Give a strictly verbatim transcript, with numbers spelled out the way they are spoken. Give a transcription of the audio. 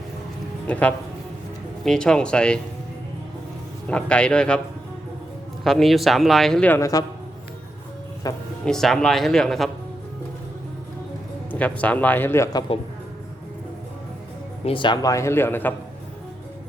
นะครับ มีช่องใส่ หลักไก่ด้วยครับ ครับมีอยู่สามลายให้เลือกนะครับ ครับมีสามลายให้เลือกนะครับ นะครับสามลายให้เลือกครับผม มีสามลายให้เลือกนะครับ